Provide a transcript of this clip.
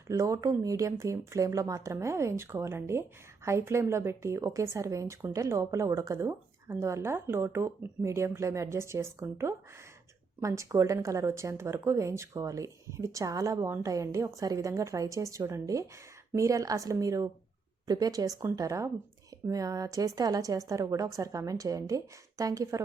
లో to medium ఫ్లేమ్లో మాత్రమే వేయించుకోవాలండి. హై ఫ్లేమ్లో పెట్టి ఒకేసారి వేయించుకుంటే లోపల ఉడకదు. అందువల్ల లో to medium flame adjust చేసుకుంటూ మంచి గోల్డెన్ కలర్ వచ్చేంత వరకు వేయించుకోవాలి. ఇవి చాలా బాగుంటాయండి. ఒకసారి ఈ విధంగా ట్రై చేసి చూడండి. మీరు అసలు మీరు ప్రిపేర్ చేసుకుంటారా? చేస్తే ఎలా చేస్తారో కూడా ఒకసారి కామెంట్ చేయండి. Thank you for.